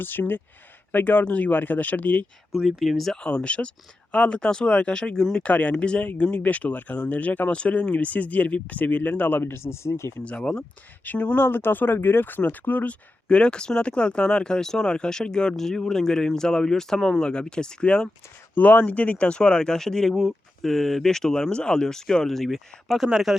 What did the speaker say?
Şimdi ve gördüğünüz gibi arkadaşlar, direkt bu VIP 1'imizi almışız. Aldıktan sonra arkadaşlar, günlük kar, yani bize günlük 5 dolar kazandıracak ama söylediğim gibi siz diğer VIP seviyelerini de alabilirsiniz. Sizin keyfinize bağlı. Şimdi bunu aldıktan sonra görev kısmına tıklıyoruz. Görev kısmına tıkladıktan sonra arkadaşlar, gördüğünüz gibi buradan görevimizi alabiliyoruz. Tamamla bir kez tıklayalım. Loading dedikten sonra arkadaşlar, direkt bu 5 dolarımızı alıyoruz. Gördüğünüz gibi. Bakın arkadaşlar.